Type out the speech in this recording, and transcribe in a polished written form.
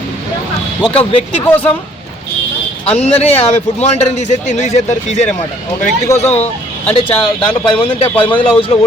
ఒక వ్యక్తి కోసం అందరినీ ఆమె ఫుడ్ మానిటరింగ్ తీసేస్తే ఎందుకు తీసేస్తారు? తీసేరన్నమాట. ఒక వ్యక్తి కోసం అంటే దాంట్లో 10 మంది ఉంటే 10 మందిలో హౌస్లో.